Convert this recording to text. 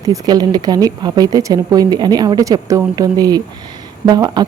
తీసుకెళ్ళండి, కానీ పాప అయితే చనిపోయింది అని ఆవిడ చెప్తూ ఉంటుంది. బావ.